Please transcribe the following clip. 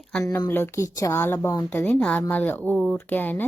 అన్నంలోకి చాలా బాగుంటుంది. నార్మల్గా ఊరికే అయినా.